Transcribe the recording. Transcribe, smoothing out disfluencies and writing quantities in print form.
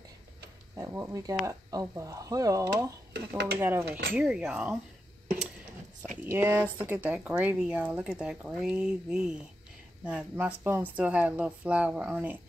At what we got over here. Look at what we got over here, y'all. So yes, look at that gravy, y'all. Look at that gravy. Now, my spoon still had a little flour on it.